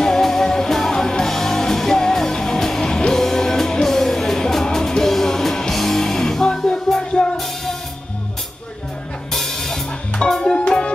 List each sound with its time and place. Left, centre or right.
0.0 s music: centre
9.3 s music: centre